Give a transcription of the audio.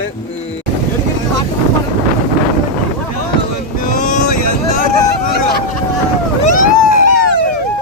എന്താ?